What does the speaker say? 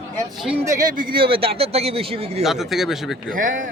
এর শিং দেখে বিক্রি হবে, দাঁতের থেকে বেশি বিক্রি হবে। দাঁতের থেকে বেশি বিক্রি হবে। হ্যাঁ।